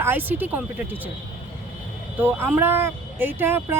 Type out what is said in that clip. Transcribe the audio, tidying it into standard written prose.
ICT computer teacher. তো আমরা এইটা প্রায়